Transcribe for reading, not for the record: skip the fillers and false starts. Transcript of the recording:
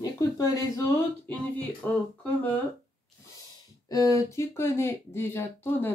N'écoute pas les autres, une vie en commun. Tu connais déjà ton